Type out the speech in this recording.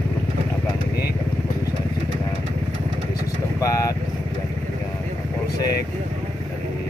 Abang ini kami berkoordinasi dengan desa setempat, kemudian tentunya Polsek, dari